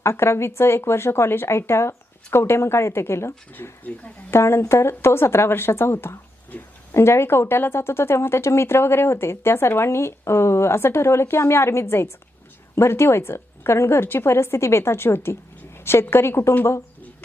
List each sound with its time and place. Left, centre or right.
0.0 s speech: left
3.5 s speech: left
4.3 s speech: left